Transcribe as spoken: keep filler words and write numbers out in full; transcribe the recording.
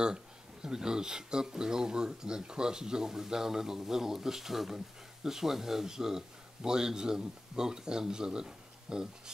And it goes up and over and then crosses over down into the middle of this turbine. This one has uh, blades in both ends of it, uh,